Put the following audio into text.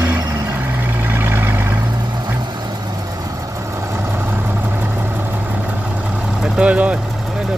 Phải tơi rồi, lên được.